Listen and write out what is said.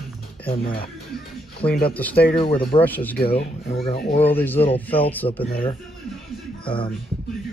And cleaned up the stator where the brushes go, and we're going to oil these little felts up in there.